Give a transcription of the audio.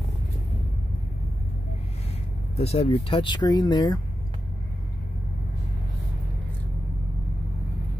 Does have your touch screen there.